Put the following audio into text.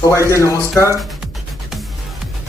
সবাইকে নমস্কার।